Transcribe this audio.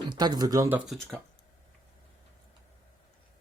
Tak wygląda wtyczka.